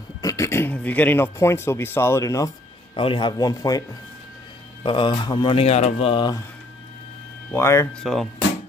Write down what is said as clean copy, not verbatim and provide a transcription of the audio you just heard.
If you get enough points, it'll be solid enough. I only have 1 point. I'm running out of wire, so.